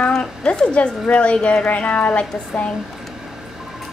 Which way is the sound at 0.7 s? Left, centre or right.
Left.